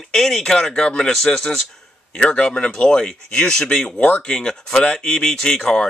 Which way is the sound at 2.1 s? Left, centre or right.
Left.